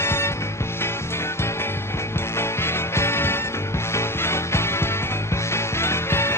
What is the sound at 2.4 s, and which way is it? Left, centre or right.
Music, left.